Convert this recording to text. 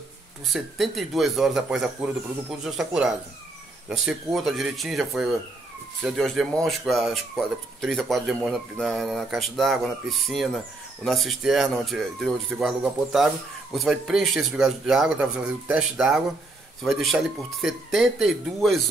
Por 72 horas após a cura do produto, o produto já está curado. Já secou, está direitinho, já foi. Você já deu as demãos, as 3 a 4 demãos na caixa d'água, na piscina, ou na cisterna, onde você guarda lugar potável. Você vai preencher esse lugar de água, tá? Você vai fazer o teste d'água. Você vai deixar ele por 72